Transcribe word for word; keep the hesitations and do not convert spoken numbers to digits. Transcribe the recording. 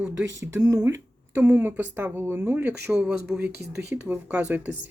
Дохід нуль, тому ми поставили нуль. Якщо у вас був якийсь дохід, ви вказуєте.